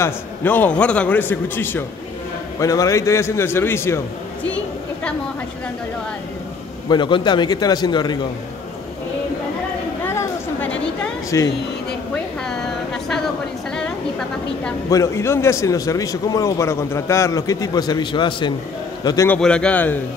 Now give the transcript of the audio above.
No, guarda con ese cuchillo. Bueno, Margarita, voy haciendo el servicio. Sí, estamos ayudándolo al... Bueno, contame, ¿qué están haciendo rico? Empanada de entrada, dos empanaditas. Sí. Y después asado con ensalada y papa frita. Bueno, ¿y dónde hacen los servicios? ¿Cómo hago para contratarlos? ¿Qué tipo de servicio hacen? Lo tengo por acá.